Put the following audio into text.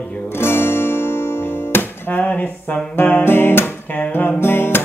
You want me. I need somebody who can love me.